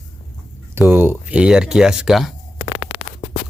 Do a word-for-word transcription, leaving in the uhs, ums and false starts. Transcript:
তো এই আর কি আজকা।